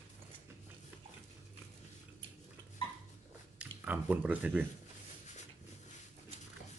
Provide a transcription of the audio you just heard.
Ampun pedasnya cuy.